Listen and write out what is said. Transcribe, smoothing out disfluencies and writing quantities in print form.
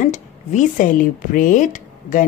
We celebrate.